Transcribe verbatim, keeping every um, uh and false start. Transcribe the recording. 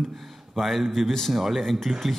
Weil wir wissen ja alle, ein glücklicher